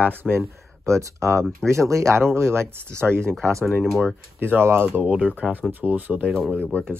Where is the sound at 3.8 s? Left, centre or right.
Centre.